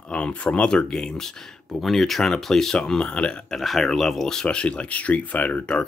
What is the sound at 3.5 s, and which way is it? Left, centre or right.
Speech, centre.